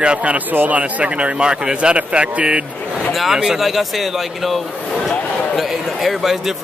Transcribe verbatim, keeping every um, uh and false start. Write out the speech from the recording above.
Kind of sold on a secondary market. Has that affected? No, I mean, like I said, like, you know, you know, everybody's different.